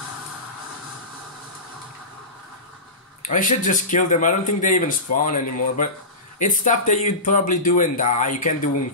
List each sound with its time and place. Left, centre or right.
3.2 s speech: left